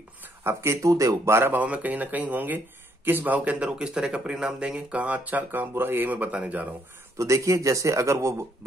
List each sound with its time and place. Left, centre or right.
0.4 s speech: right
1.5 s speech: centre
7.2 s speech: right